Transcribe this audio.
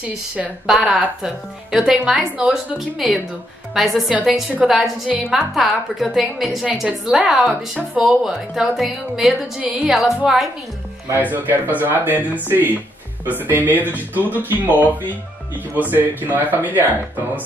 Xixa, barata. Eu tenho mais nojo do que medo. Mas assim, eu tenho dificuldade de matar, porque eu tenho medo. Gente, é desleal, a bicha voa. Então eu tenho medo de ir, ela voar em mim. Mas eu quero fazer um adendo nisso aí. Você tem medo de tudo que move e que não é familiar. Então,